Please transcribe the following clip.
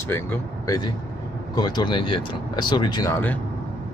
Spengo, vedi come torna indietro. Adesso originale.